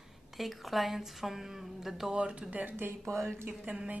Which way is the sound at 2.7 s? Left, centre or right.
Right.